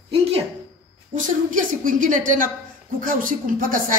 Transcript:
Ingia. Usirudie siku ingine tena kukaa usiku mpaka saa.